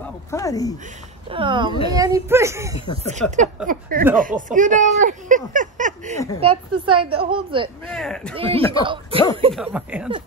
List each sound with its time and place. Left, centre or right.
0.0 s a sound: centre
1.3 s a woman's voice: centre
3.1 s a woman's voice: right
7.9 s speech: centre
8.4 s a woman's voice: centre
9.5 s speech: centre